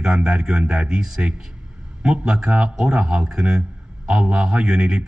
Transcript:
Peygamber gönderdiysek, mutlaka ora halkını Allah'a yönelip